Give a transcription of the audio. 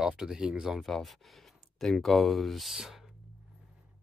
After the heating zone valve, then goes.